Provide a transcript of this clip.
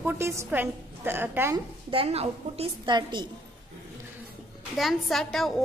Input is 10, then output is 30. Then set a.